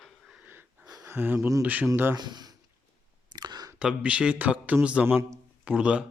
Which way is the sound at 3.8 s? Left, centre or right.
Centre.